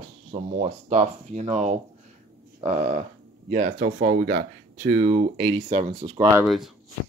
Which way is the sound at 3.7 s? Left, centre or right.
Right.